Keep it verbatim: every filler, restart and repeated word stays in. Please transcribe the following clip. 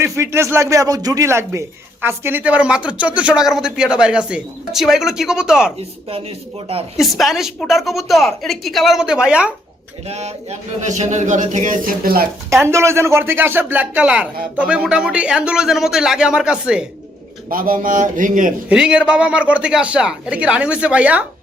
Fitness লাগবে এবং জুটি লাগবে। আজকে নিতে পারো মাত্র চোদ্দশো টাকার মধ্যে পিয়াটা বাইরের কাছে। আচ্ছা ভাই, এগুলো কি কবুতর? Spanish potter. Spanish পুটার কবুতর। এটা কি কালার মধ্যে ভাইয়া? এটা ইন্ডোনেশিয়ানের ঘরে থেকে এসে ব্ল্যাক। অ্যান্ডোলোজেন ঘর থেকে আসে ব্ল্যাক কালার। তবে হ্যাঁ, বাবা মা- মোটামুটি অ্যান্ডোলোজেনের মতোই লাগে আমার কাছে। বাবা মা রিং এর। রিং এর বাবা মার ঘর থেকে আসা। এটা কি রানিং হয়েছে ভাইয়া?